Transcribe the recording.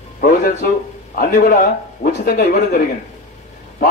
Provisions అన్ని కూడా ఉచితంగా ఇవ్వడం జరిగింది.